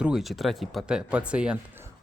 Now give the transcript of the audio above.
Другий чи третій пацієнт.